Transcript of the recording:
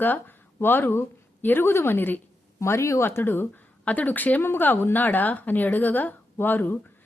వారు ఎరుగుదుమనిరి. మరియు అతడు క్షేమముగా ఉన్నాడా అని అడుగగా వారు,